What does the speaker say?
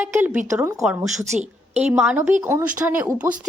Cycle বিতরণ কর্মসূচি। এই মানবিক অনুষ্ঠানে উপস্থিত।